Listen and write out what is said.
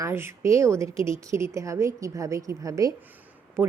আসবে ওদেরকে দেখিয়ে দিতে হবে কিভাবে কিভাবে।